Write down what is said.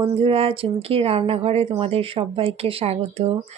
বন্ধুরা, চুমকির রান্নাঘরে তোমাদের সবাইকে স্বাগত।